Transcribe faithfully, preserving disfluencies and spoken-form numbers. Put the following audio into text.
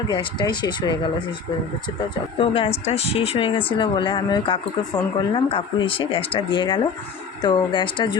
গ্যাসটাই শেষ হয়ে গেল শেষ পর্যন্ত। তো চল, তো গ্যাসটা শেষ হয়ে গেছিলো বলে আমি ওই কাকুকে ফোন করলাম, কাকু এসে গ্যাসটা দিয়ে গেল। তো গ্যাসটা।